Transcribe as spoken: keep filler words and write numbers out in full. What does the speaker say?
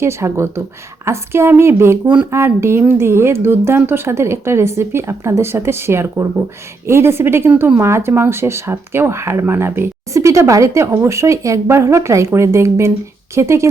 স্বাগত। আজকে আমি বেগুন আর ডিম দিয়ে দুর্দান্ত স্বাদের একটা রেসিপি আপনাদের সাথে শেয়ার করব। এই রেসিপিটা কিন্তু মাছ মাংসের স্বাদকেও হার মানাবে। রেসিপিটা বাড়িতে অবশ্যই একবার হলো ট্রাই করে দেখবেন, খেতে।